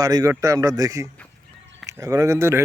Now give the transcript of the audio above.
বাড়িঘরটা আমরা দেখি, এখনো কিন্তু।